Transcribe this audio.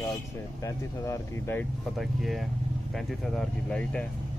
से 35,000 की लाइट पता की है, 35,000 की लाइट है।